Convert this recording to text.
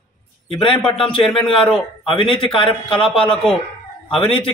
Ibrahimpatnam chairman గారు అవినీతి కార్యకలాపాలకు అవినీతి.